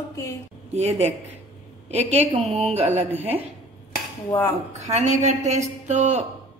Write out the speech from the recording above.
Okay. ये देख, एक एक मूंग अलग है। वाह। खाने का टेस्ट तो।